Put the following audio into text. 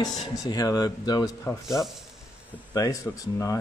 You see how the dough is puffed up? The base looks nice.